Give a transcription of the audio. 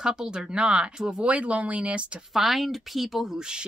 coupled or not, to avoid loneliness, to find people who